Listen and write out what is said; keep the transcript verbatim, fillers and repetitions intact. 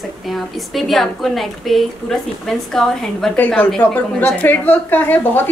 सकते हैं आप। इस पे भी आपको नेक पे पूरा सीक्वेंस का और हैंडवर्क का काम देखने को मिल प्रॉपर पूरा थ्रेड जाएगा। वर्क का है, बहुत।